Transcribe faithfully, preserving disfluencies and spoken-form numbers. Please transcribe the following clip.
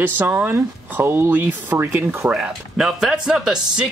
This on. Holy freaking crap. Now, if that's not the sickest